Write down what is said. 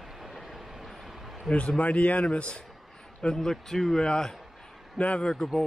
There's the mighty Animas. Doesn't look too navigable